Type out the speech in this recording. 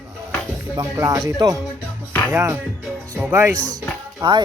Ibang klase ito. Ayan. So guys, ay.